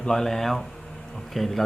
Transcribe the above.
ร้อยแล้ว โอเคเดี๋ยวเรา